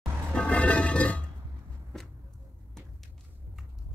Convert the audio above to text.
(no speech)